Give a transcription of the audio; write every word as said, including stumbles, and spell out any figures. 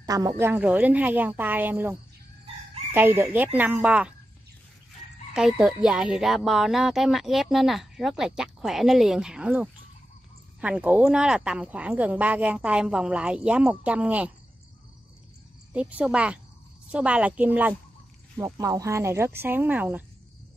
Tầm một gang rưỡi đến hai gang tay em luôn. Cây được ghép năm bo. Cây tược dài thì ra bo nó, cái mắt ghép nó nè, rất là chắc khỏe, nó liền hẳn luôn. Hoành cũ nó là tầm khoảng gần ba gang tay em vòng lại, giá một trăm ngàn. Tiếp số ba. Số ba là kim lân. Một màu hoa này rất sáng màu nè.